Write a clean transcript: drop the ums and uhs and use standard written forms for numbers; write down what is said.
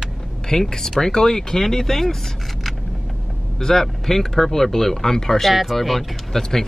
Pink sprinkly candy things? Is that pink, purple, or blue? I'm partially colorblind. That's pink. That's pink.